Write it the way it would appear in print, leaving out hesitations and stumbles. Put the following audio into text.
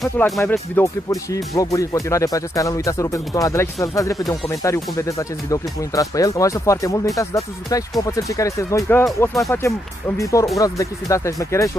Dacă mai vreți videoclipuri și vloguri în continuare pe acest canal, nu uitați să rupeți butonul de like și să lăsați repede un comentariu cum vedeți acest videoclip, cum intrați pe el. Mă ajută foarte mult, nu uitați să dați un subscribe și clopoțel cei care sunteți noi, că o să mai facem în viitor o groază de chestii de-astea șmechere și.